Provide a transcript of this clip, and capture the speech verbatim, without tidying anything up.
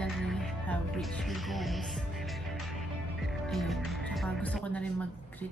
Have reached your goals. Ayun. Tsaka gusto ko na rin mag-greet.